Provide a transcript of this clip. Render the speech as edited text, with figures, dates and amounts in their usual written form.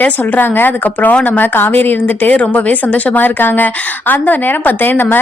சொல்றாங்க. அதுக்கப்புறம் நம்ம காவேரி இருந்துட்டு ரொம்பவே சந்தோஷமா இருக்காங்க. அந்த நேரம் பார்த்து நம்ம